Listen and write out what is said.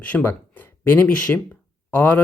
Şimdi bak, benim işim A.